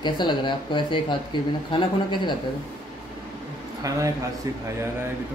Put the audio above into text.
कैसा लग रहा है आपको ऐसे एक हाथ के बिना? खाना खुना कैसे खाते थे? खाना एक हाथ से खाया जा रहा है अभी तो।